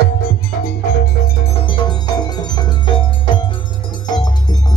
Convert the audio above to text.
(no speech)